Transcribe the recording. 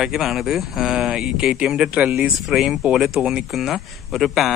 ഉണ്ടാക്കിയതാണിത്. ഈ KTMന്റെ trellis frame പോലെ തോന്നിക്കുന്ന ഒരു